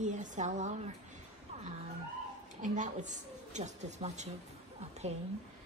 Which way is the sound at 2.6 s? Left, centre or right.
Right.